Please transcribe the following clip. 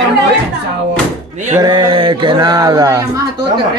Cree que nada.